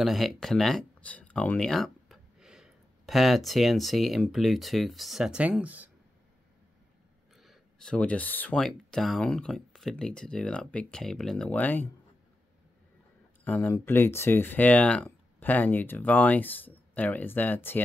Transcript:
Going to hit connect on the app. Pair Teensy in Bluetooth settings. So we'll just swipe down, quite fiddly to do with that big cable in the way. And then Bluetooth here, pair new device. There it is there,